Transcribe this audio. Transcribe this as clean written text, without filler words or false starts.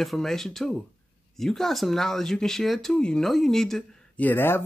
Information too. You got some knowledge you can share too. You know you need to. Yeah, that.